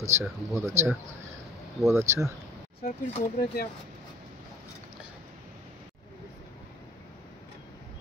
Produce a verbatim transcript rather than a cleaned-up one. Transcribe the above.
अच्छा, बहुत अच्छा, बहुत अच्छा। सर कुछ बोल रहे थे आप?